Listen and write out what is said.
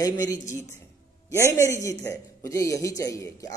यही मेरी जीत है, यही मेरी जीत है। मुझे यही चाहिए कि।